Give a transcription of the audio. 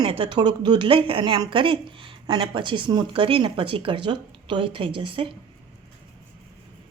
ને તો થોડુંક દૂધ લઈ અને આમ કરી અને પછી સ્મૂથ કરીને પછી કરજો, તોય થઈ જશે.